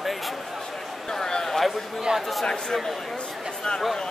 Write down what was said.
Why would we want this in the field? Well,